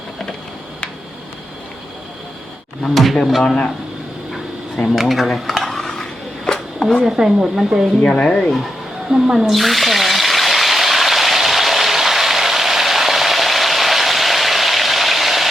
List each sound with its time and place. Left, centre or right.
2.9 s speech: centre
3.4 s a man's voice: centre
4.9 s stir: centre
7.2 s speech: centre
8.0 s speech: left
9.0 s speech: centre
9.6 s water: centre